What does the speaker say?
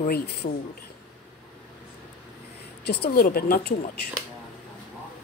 Great food. Just a little bit, not too much.